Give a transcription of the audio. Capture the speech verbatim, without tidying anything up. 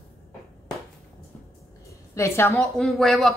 Le echamos un huevo.